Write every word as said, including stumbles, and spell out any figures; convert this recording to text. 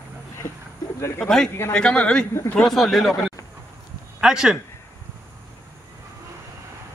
भाई एक काम है रवि, थोड़ा सा ले लो अपने। एक्शन।